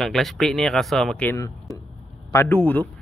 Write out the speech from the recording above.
Clutch plate ni rasa makin padu tu.